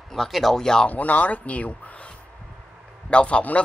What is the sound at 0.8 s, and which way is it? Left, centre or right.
Speech, left.